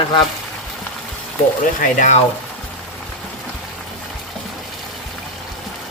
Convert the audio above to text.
นะครับ โปะด้วยไข่ดาว